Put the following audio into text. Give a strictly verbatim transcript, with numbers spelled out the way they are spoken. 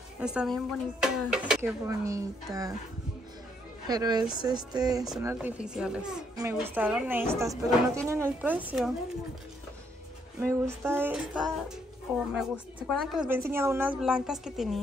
Están bien bonitas. Qué bonita. Pero es este, son artificiales. Me gustaron estas, pero no tienen el precio. Me gusta esta o me gusta. ¿Se acuerdan que les había enseñado unas blancas que tenía?